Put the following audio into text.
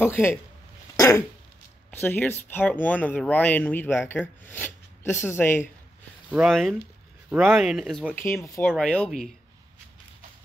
Okay, so here's part one of the Ryan Weedwhacker. This is a Ryan. Ryan is what came before Ryobi.